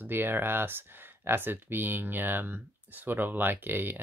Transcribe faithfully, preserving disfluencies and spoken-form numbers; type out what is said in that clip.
There as as it being um, sort of like a.